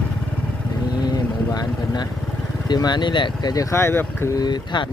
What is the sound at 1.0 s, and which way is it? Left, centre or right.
Vehicle, left.